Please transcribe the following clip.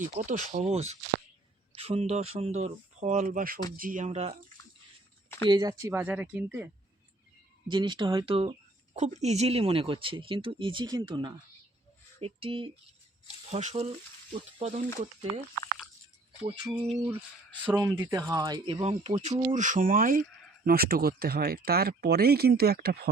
কত সহজ, সুন্দর সুন্দর ফল বা সবজি আমরা পেয়ে যাচ্ছি বাজারে কিনতে। জিনিসটা হয়তো খুব ইজিলি মনে করছি, কিন্তু ইজি কিন্তু না। একটি ফসল উৎপাদন করতে প্রচুর শ্রম দিতে হয় এবং প্রচুর সময় নষ্ট করতে হয়, তারপরেই কিন্তু একটা ফল।